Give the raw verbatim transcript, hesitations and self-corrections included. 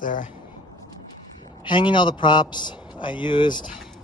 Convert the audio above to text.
There. Hanging all the props, I used.